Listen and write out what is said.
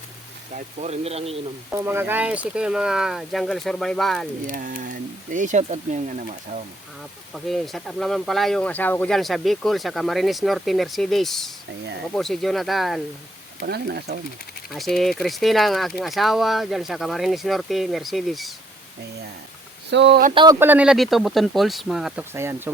Kahit foreigner ang iinom. So, mga guys, ito yung mga jungle survival. Yan. Eh, shout out mo yung ano mo, asawa mo. Paki-set up naman pala yung asawa ko dyan sa Bicol, sa Camarines Norte, Mercedes. Ayan. Ako po si Jonathan. Pangalan ng asawa mo. Si Christina, ang aking asawa dyan sa Camarines Norte, Mercedes. Ayan. So, ang tawag pala nila dito, Buton Falls, mga katoks. Ayan. So,